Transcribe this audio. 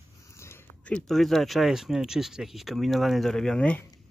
Filtr powietrza jest czysty, jakiś kombinowany, dorobiony.